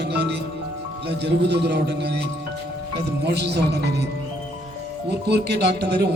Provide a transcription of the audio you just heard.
కానీ, లేదా జలుబు దగ్గర అవడం కానీ, లేదా మోషన్స్ అవ్వడం కానీ, ఊరికూరికే డాక్టర్ దగ్గర.